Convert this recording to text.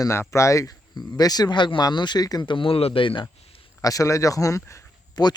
না, প্রায় বেশিরভাগ মানুষই কিন্তু মূল্য দেয় না। আসলে যখন।